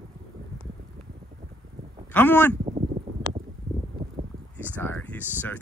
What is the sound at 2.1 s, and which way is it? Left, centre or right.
Speech, centre.